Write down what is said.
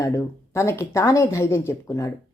తనకి తానే ధైర్యం చెప్పుకున్నాడు.